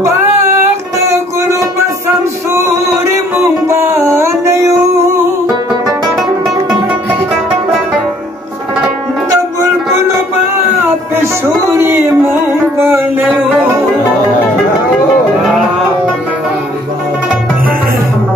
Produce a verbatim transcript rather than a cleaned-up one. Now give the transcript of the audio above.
باغ د ګلو په سمسوري مونږ به نه یو، د بلبلو به پېښوري مونږ به نه یو.